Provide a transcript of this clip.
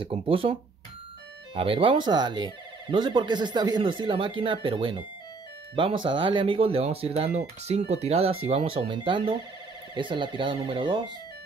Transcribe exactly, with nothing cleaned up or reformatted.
Se compuso. A ver, vamos a darle. No sé por qué se está viendo así la máquina, pero bueno. Vamos a darle, amigos. Le vamos a ir dando cinco tiradas y vamos aumentando. Esa es la tirada número dos.